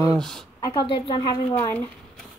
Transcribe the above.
I call dibs on having one.